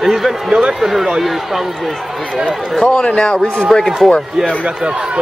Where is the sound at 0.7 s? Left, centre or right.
Centre.